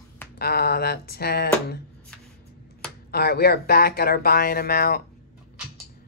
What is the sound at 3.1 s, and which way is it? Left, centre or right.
Speech, left.